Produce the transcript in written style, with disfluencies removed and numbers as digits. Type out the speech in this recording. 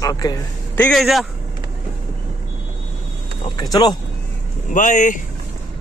Okay ठीक है Isha, okay चलो बाय।